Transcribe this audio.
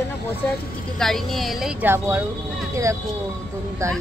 বসে আছি, টিকে গাড়ি নিয়ে এলেই যাবো। আর ওদিকে দেখো তনু দাঁড়িয়ে।